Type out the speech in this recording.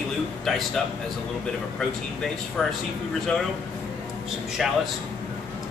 Diced up as a little bit of a protein base for our seafood risotto. Some shallots.